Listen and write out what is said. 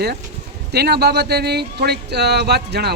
તેના બાબતેની થોડીક વાત જણાવો.